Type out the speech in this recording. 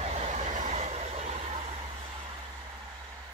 (no speech)